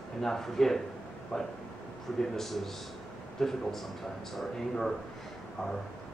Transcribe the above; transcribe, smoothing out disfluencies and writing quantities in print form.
And not forgive. But forgiveness is difficult sometimes. Our anger, our